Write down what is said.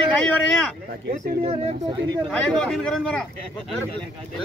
कहीं हो रहे हैं? बाकी ऐसे वीडियो बना सके। 1 2 3 करन बरा।